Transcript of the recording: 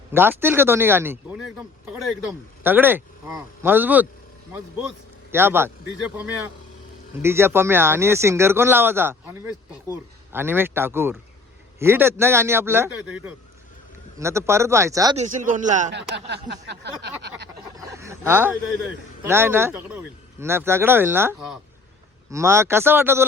गाजतील का दोन्ही गाणी? दोन्ही एकदम तगडे एकदम. तगडे. हा. मजबूत. मजबूत. क्या बात. डीजे पम्या. डीजे पम्या आणि सिंगर कोण लावायचा? अनिमेश ठाकूर. अनिमेश ठाकूर. हिट आहेत ना गाणी आपलं? हिट आहे, हिट. ना तर परत व्हायचा देशील कोणला? हा? नाही, नाही. नाही ना? तगडा होईल. ना तगडा होईल ना? हा. मग कसं वाटलं तुला?